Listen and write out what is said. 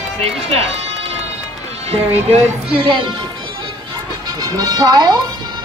Save your snacks. Very good, students. Your trials.